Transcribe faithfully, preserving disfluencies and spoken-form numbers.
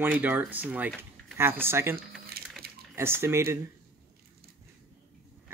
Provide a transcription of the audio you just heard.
twenty darts in like half a second, estimated.